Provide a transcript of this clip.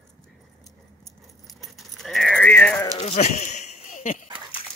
There he is.